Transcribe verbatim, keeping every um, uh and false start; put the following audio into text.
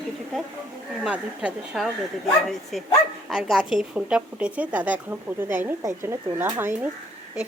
কিছুটা মাদুর ঠাদুর সব রোদে দেওয়া হয়েছে। আর গাছে এই ফুলটা ফুটেছে, দাদা এখনও পুজো দেয়নি, তাই জন্য তোলা হয়নি।